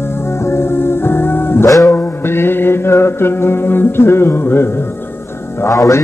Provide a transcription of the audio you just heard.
There'll be nothing to it. I'll